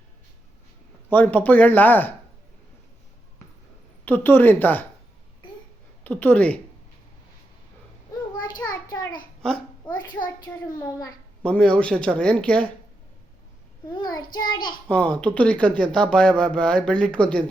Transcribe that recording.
ಓ, ನಿಮ್ಮ ಪಪ್ಪಗೆ ಹೇಳಲಾ ತುತ್ತೂರಿ ಅಂತ? ತುತ್ತೂರಿ. ಹಾಂ, ಮಮ್ಮಿ ಔಷಧಿ ಹಚ್ಚಾರ ಏನಕ್ಕೆ? ಹಾಂ, ತುತ್ತೂರಿ ಇಕ್ಕಂತಿ ಅಂತ, ಬಾಯ ಬಾಯ್ ಬಾಯ್ ಬೆಳ್ಳಿ ಇಟ್ಕೊಂತಿ ಅಂತ.